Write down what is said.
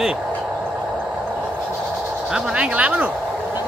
ហ៎បងឯងកន្លាប់នោះ។